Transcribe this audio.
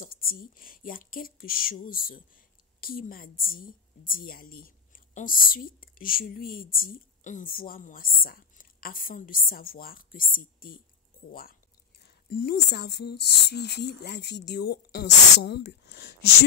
Sorti, il y a quelque chose qui m'a dit d'y aller. Ensuite, je lui ai dit, envoie-moi ça, afin de savoir que c'était quoi. Nous avons suivi la vidéo ensemble. Je